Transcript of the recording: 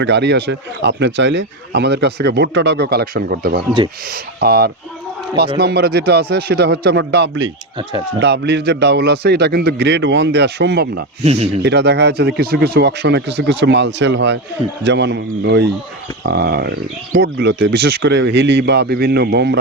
গাড়ি আসে, আপনি চাইলে আমাদের কাছ থেকে ভুট্টাটাকেও কালেকশন করতে পারেন। জি। আর 5 নম্বরে যেটা আছে সেটা হচ্ছে আপনার ডাবলি। আচ্ছা আচ্ছা। ডাবলির যে ডাউল আছে এটা কিন্তু গ্রেড 1 দেওয়া সম্ভব না। এটা দেখা যাচ্ছে যে কিছু কিছু অকশনে কিছু কিছু মাল সেল হয়, যেমন ওই পোর্টগুলোতে, বিশেষ করে হিলি বা বিভিন্ন বোমরা।